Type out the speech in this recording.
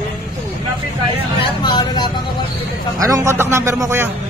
Anong contact number mo, kuya?